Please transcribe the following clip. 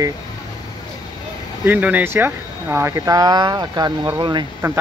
Indonesia. Nah, kita akan mengobrol nih tentang